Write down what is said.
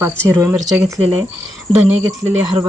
5 हिरव्या मिरच्या घेतलेल्या आहे, धने घेतलेले, हरभरा.